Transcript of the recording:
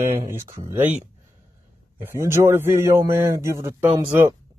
It's Kreate. If you enjoyed the video, man, give it a thumbs up.